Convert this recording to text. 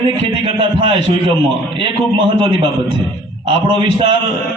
ખેતી કરતા થાય સુઈગામમાં, એ ખૂબ મહત્વની બાબત છે. આપણો વિસ્તાર.